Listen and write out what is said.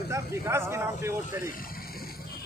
विकास के नाम पे वोट करेगी।